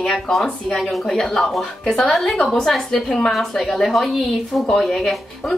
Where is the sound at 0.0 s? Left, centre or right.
Centre.